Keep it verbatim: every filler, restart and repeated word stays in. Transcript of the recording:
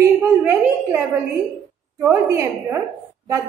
Birbal very cleverly told the emperor that.